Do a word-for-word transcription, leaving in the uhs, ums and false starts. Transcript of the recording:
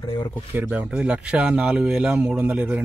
డ్రైవర్కి ఒక air bag ఉంటుంది. లక్ష నాలుగు వేల మూడు వందల ఇరవై రెండు.